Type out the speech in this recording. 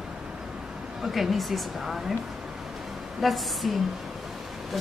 Okay, this is the eye. Let's see the